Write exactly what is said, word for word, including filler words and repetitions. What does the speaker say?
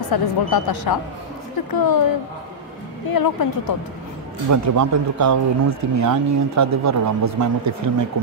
S-a dezvoltat așa. Cred că e loc pentru tot. Vă întrebam pentru că în ultimii ani, într-adevăr, am văzut mai multe filme cu